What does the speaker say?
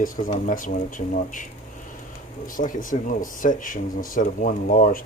It's because I'm messing with it too much. Looks like it's in little sections instead of one large